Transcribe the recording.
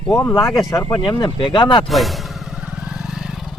ઓમ લાગે સરપંચ એમને ભેગા ના થાય.